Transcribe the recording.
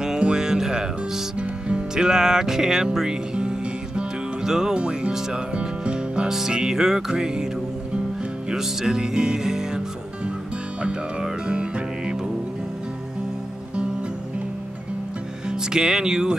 Windhouse till I can't breathe, but through the waves dark I see her cradle your steady hand for our darling Mabel. So can you